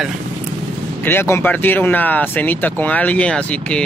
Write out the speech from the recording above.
Quería compartir una cenita con alguien, así que